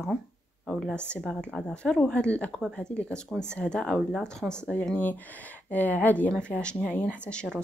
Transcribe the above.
او لا صباغه الأظافر، وهاد الاكواب هذه اللي كتكون ساده او لا يعني عادية ما فيهاش نهائيا حتى شي.